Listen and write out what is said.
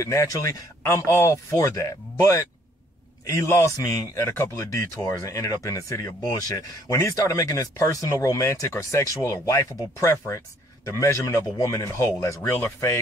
Naturally, I'm all for that. But he lost me at a couple of detours and ended up in the city of bullshit. When he started making his personal, romantic, or sexual or wifeable preference the measurement of a woman in whole as real or fake,